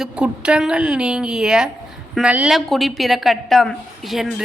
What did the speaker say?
குற்றங்கள் நீங்கிய நல்ல குடி பிறக்கட்டும் என்று.